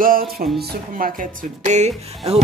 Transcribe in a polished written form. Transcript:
Got from the supermarket today. I hope.